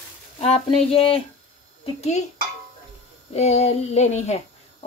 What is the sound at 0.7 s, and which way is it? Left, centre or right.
Speech, left.